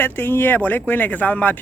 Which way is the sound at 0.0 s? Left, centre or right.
Left.